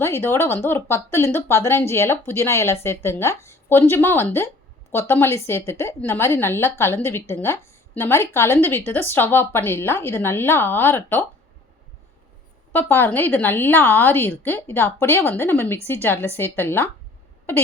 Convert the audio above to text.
இதோட வந்து ஒரு 10லேருந்து 15 இலை புதினா இலை சேர்த்துங்க. கொஞ்சமாக வந்து கொத்தமல்லி சேர்த்துட்டு இந்த மாதிரி நல்லா கலந்து விட்டுங்க. இந்த மாதிரி கலந்து விட்டு ஸ்டவ் ஆஃப் பண்ணிடலாம். இது நல்லா ஆறட்டும். இப்போ பாருங்கள், இது நல்லா ஆறி இருக்குது. இது அப்படியே வந்து நம்ம மிக்சி ஜாரில் சேர்த்துடலாம். இப்போ.